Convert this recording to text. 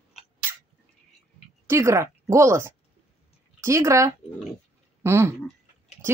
Тигра, голос. Тигра.